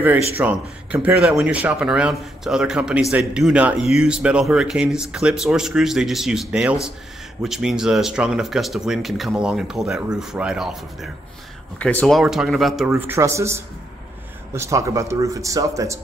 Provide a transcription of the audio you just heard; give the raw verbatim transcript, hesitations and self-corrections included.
Very strong. Compare that when you're shopping around to other companies that do not use metal hurricane clips or screws. They just use nails, which means a strong enough gust of wind can come along and pull that roof right off of there. Okay, so while we're talking about the roof trusses, let's talk about the roof itself. That's